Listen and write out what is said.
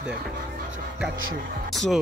Dɛn. So catch you. So.